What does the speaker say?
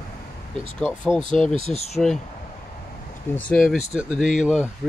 It's got full service history. It's been serviced at the dealer.